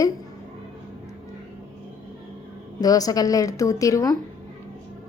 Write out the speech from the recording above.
தோசைக்கல்லில் எடுத்து ஊற்றிடுவோம்.